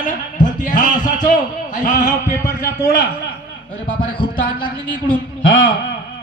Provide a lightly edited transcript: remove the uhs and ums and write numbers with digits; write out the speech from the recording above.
भलती आहे. हा असाच हो. हा हा पेपरचा कोळा. अरे बाबा रे, खूप ताण लागली ना इकडून. हा.